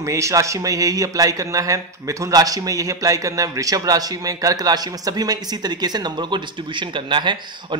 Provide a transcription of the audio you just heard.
मेष राशि में यही अप्लाई करना है, मिथुन राशि में यही अप्लाई करना है, वृषभ राशि में, कर्क राशि में, सभी में इसी तरीके से नंबरों को डिस्ट्रीब्यूशन करना है और।